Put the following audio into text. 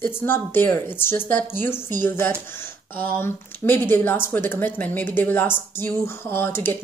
It's not there. It's just that you feel that maybe they will ask for the commitment. Maybe they will ask you to get